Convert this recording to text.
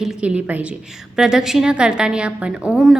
केली पाहिजे. प्रदक्षिणा करताना आपण ओम.